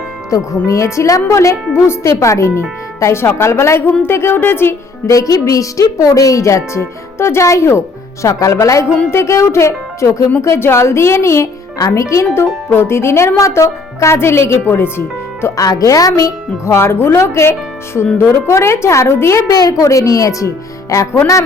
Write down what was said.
তো ঘুমিয়েছিলাম বলে বুঝতে পারিনি, তাই সকালবেলায় ঘুম থেকে উঠেছি, দেখি বৃষ্টি পড়েই যাচ্ছে। তো যাই হোক, সকালবেলায় ঘুম থেকে উঠে চোখে মুখে জল দিয়ে নিয়ে আমি কিন্তু প্রতিদিনের মতো কাজে লেগে পড়েছি। তো আগে আমি ঘরগুলোকে সুন্দর করে ঝাড়ু দিয়ে বের করে নিয়েছি। এখন আমি